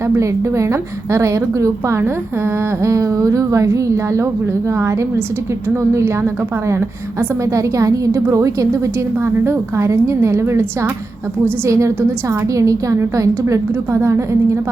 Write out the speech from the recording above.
Blood വേണം, rare ഗ്രൂപ്പാണ്, ഒരു വഴിയില്ലല്ലോ, ആരെയും വിളിച്ചിട്ട് കിട്ടണമൊന്നുമില്ല എന്നൊക്കെ പറയാണ്. ആ സമയത്തായിരിക്കും ആനി എന്റെ ബ്രോയ്ക്ക് എന്ത് പറ്റിയെന്ന് പറഞ്ഞിട്ട് കരഞ്ഞ് നിലവിളിച്ച് ആ പൂജ ചെയ്യുന്നിടത്തുനിന്ന് ചാടി എണീക്കാണ് കേട്ടോ. എന്റെ ബ്ലഡ് ഗ്രൂപ്പ് അതാണ് എന്നിങ്ങനെ.